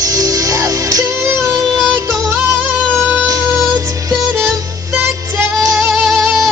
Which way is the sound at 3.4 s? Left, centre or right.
Right.